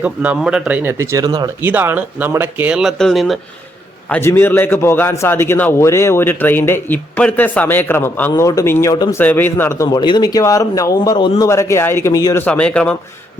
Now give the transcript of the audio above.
നമ്മുടെ ട്രെയിൻ എത്തിച്ചേരുന്നതാണ്. ഇതാണ് നമ്മുടെ കേരളത്തിൽ നിന്ന് അജ്മീറിലേക്ക് പോകാൻ സാധിക്കുന്ന ഒരേ ഒരു ട്രെയിനിന്റെ ഇപ്പോഴത്തെ സമയക്രമം. അങ്ങോട്ടും ഇങ്ങോട്ടും സർവീസ് നടത്തുമ്പോൾ ഇത് മിക്കവാറും നവംബർ 1 വരെയൊക്കെ ആയിരിക്കും ഈ ഒരു സമയക്രമം.